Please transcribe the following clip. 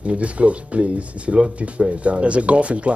these clubs play, it's a lot different. And there's a golfing class.